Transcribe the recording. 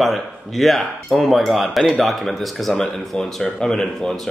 On it. Yeah. Oh my God. I need to document this because I'm an influencer. I'm an influencer.